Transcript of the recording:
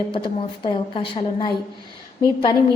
లేకపోతే మోసపోయే అవకాశాలు ఉన్నాయి. మీ పని మీ